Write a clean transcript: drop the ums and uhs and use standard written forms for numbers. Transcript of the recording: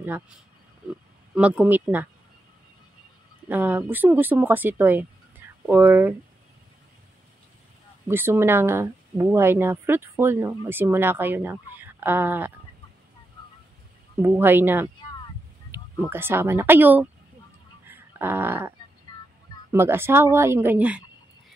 Na mag-commit na. Gustong-gusto mo kasi to eh. Or gusto mo ng buhay na fruitful, no? Magsimula kayo ng buhay na magkasama na kayo, mag-asawa, yung ganyan.